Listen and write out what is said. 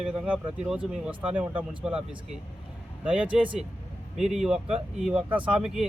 విధంగా ప్రతిరోజు మేము వస్తూనే ఉంటాం మున్సిపల్ ఆఫీస్కి. దయచేసి మీరు ఈ ఒక్క స్వామికి.